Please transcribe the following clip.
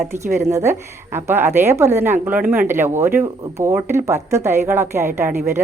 വരുന്നത്. അപ്പോൾ അതേപോലെ തന്നെ അഗ്ലോണിമ ഉണ്ടല്ലോ, ഒരു പോട്ടിൽ 10 തൈകളൊക്കെ ആയിട്ടാണ് ഇവർ.